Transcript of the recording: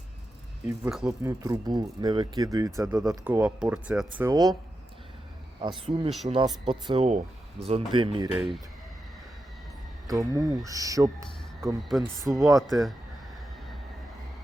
І в вихлопну трубу не викидується додаткова порція СО, а суміш у нас по СО, зонди міряють. Тому, щоб компенсувати.